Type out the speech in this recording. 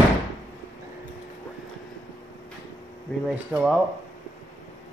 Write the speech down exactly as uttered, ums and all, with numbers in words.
Relay still out.